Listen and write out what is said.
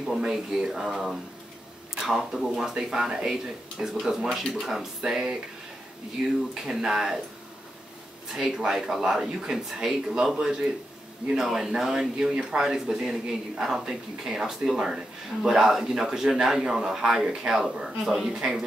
People may get comfortable once they find an agent is because once you become SAG, you cannot take like a lot of, you can take low budget, you know, and non-union projects, but then again, I don't think you can. I'm still learning, but I, you know, because you're on a higher caliber, so you can't.